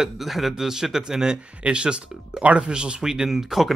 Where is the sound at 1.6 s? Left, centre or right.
Right.